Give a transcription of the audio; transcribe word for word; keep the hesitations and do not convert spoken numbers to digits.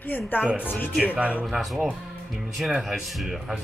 便当对，我就简单的问他说：“哦，你们现在才吃啊？还是？”